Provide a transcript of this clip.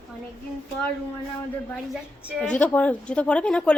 অনেকদিন পর রুমানা আমাদের বাড়ি যাচ্ছে। জুতো পরাবি না? কোলে।